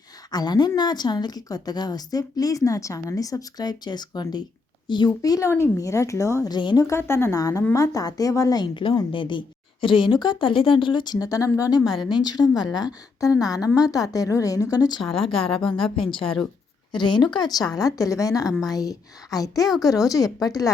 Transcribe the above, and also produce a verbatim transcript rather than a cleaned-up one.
అలానే నా ఛానల్కి కొత్తగా వస్తే ప్లీజ్ నా ఛానల్ని సబ్స్క్రైబ్ చేసుకోండి. యూపీలోని మీరట్లో రేణుక తన నానమ్మ తాతయ్య వాళ్ళ ఇంట్లో ఉండేది. రేణుక తల్లిదండ్రులు చిన్నతనంలోనే మరణించడం వల్ల తన నానమ్మ తాతయ్యలు రేణుకను చాలా గారాబంగా పెంచారు. రేణుక చాలా తెలివైన అమ్మాయి. అయితే ఒకరోజు ఎప్పటిలా.